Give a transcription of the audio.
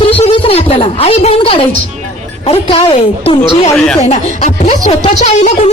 शिवीच नाही आपल्याला, आई बहीण काढायची. अरे काय आहे, तुमची आईच आहे ना, आपल्या स्वतःच्या आईला कोणी.